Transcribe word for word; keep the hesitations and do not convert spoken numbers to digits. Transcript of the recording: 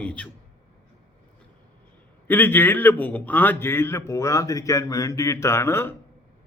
വാങ്ങിച്ചു. ഇനി ജയിലിൽ പോകും. ആ ജയിലിൽ പോകാതിരിക്കാൻ വേണ്ടിയിട്ടാണ്.